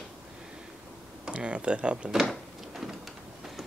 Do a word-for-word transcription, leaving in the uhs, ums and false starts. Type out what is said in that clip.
I don't know if that helped or not.